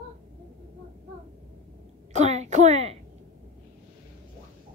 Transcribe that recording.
Quack, quack.